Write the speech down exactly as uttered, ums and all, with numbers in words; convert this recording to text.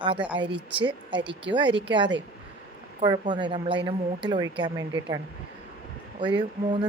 അത് അരിച്ച്, അരിക്കുകയോ അരിക്കാതെയോ കുഴപ്പമൊന്നുമില്ല, നമ്മളതിനെ മൂട്ടിലൊഴിക്കാൻ വേണ്ടിയിട്ടാണ്. ഒരു മൂന്ന്.